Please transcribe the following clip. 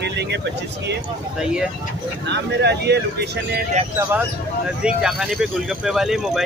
लेंगे 25 की है। सही है। नाम मेरा अली है, लोकेशन है लियाकताबाद, नज़दीक जाखाने पे गोलगप्पे वाले। मोबाइल।